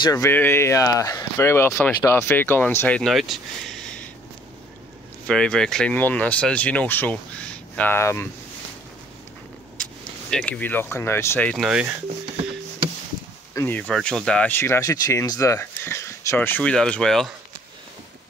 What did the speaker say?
These are very, very well finished off vehicle inside and out. Very, very clean one this is, you know, so I give you a look on the outside now. New virtual dash, you can actually change the, sorry, I'll show you that as well.